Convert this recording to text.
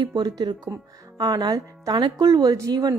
பொறுத்திருக்கும். ஆனால் தனக்குள் ஒரு ஜீவன்.